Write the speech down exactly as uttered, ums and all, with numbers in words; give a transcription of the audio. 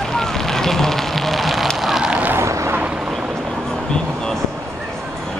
дев'ятсот двадцять четвертий автомобіль у нас.